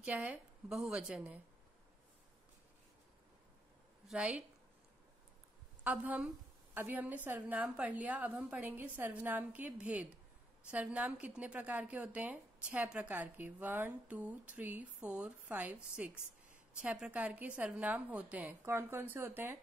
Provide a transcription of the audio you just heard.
क्या है? बहुवचन है, राइट। अभी हमने सर्वनाम पढ़ लिया, अब हम पढ़ेंगे सर्वनाम के भेद। सर्वनाम कितने प्रकार के होते हैं? 6 प्रकार के। 1 2 3 4 5 6, 6 प्रकार के सर्वनाम होते हैं। कौन कौन से होते हैं?